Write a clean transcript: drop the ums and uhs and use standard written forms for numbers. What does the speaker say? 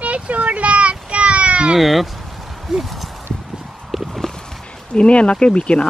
Niet zo lekker. Nee. Ini enaknya bikin.